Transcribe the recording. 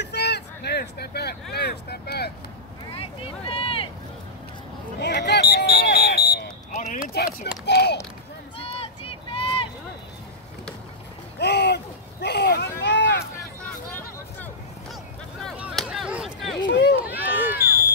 Defense! Player, step back. Player, step back. All right, defense. Back up, back up. Oh, they didn't touch him. The ball. Defense. Run! Run! Let's go. Let's go. Let's go.